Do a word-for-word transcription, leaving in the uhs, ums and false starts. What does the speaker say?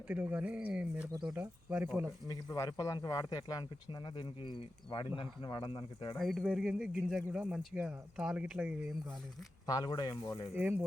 తిరుగు కానీ మిరప తోట, వరి పొలం. మీకు ఇప్పుడు వరి పొలానికి వాడితే ఎట్లా అనిపించింది అన్న? దీనికి వాడిన దానికి వాడని దానికి తేడా? హైట్ పెరిగింది, గింజ కూడా మంచిగా తాలు గిట్లా ఏం కాలేదు. తాలు కూడా ఏం పోలేదు. ఏం.